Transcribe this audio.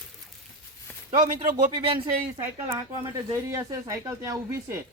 તો મિત્રો, ગોપીબેન છે એ સાયકલ હાંકવા માટે જઈ રહ્યા છે. સાયકલ ત્યાં ઊભી છે.